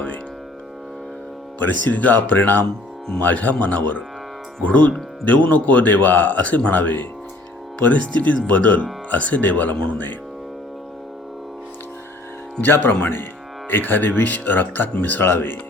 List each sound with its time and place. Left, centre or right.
1.5 s speech: left
7.9 s speech: left
12.6 s speech: left
15.2 s speech: left